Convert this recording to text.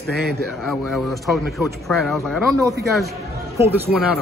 I was talking to Coach Pratt. I was like, I don't know if you guys pulled this one out.